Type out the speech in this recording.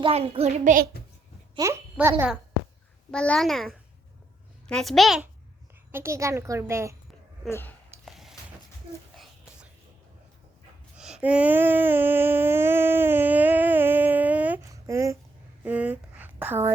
গান করবে? হ্যাঁ, বলো, বলো না, নাচবে নাকি গান করবে? খাওয়া।